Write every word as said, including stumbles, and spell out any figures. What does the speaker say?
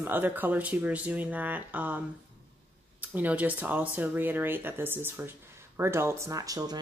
Other color tubers doing that, um, you know, just to also reiterate that this is for, for adults, not children.